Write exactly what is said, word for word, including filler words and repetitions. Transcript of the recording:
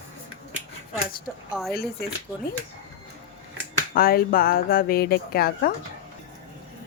First oil వేసేసుకొని, oil బాగా వేడెక్కాక.